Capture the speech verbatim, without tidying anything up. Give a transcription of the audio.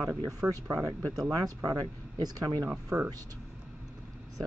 Of your first product, but the last product is coming off first. So.